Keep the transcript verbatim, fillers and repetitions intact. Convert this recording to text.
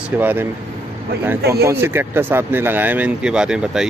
इसके बारे में बताएं, कौन कौन से कैक्टस आपने लगाए हुए हैं, इनके बारे में बताइए।